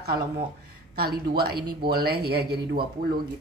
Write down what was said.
Kalau mau kali 2 ini boleh ya, jadi 20 gitu.